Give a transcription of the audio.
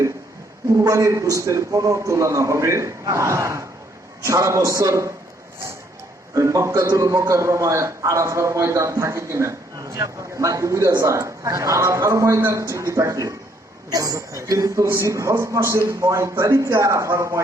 কুরবানির গোশতের কোনো তুলনা হবে? সারা বছর মক্কাতুল মুকাররমায় আরাফার ময়দান থাকে কিনা, নাকি উড়ে যায়? আরাফার ময়দান ঠিকই থাকে, কিন্তু জিলহজ মাসের 9 তারিখে আরাফার ময়দান।